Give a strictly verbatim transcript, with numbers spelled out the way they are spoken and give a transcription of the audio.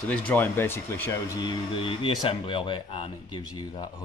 So this drawing basically shows you the, the assembly of it, and it gives you that.